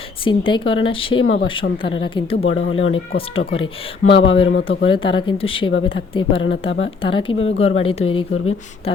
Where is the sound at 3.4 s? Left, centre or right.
Left.